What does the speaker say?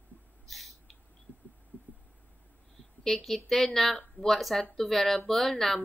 Okay, kita nak buat satu variable nama.